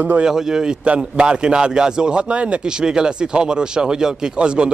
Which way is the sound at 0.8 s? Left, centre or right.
Right.